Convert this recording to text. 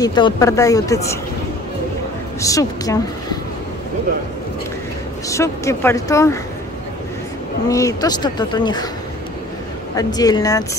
Какие-то вот продают эти шубки. Шубки, пальто. Не то, что тут у них отдельно от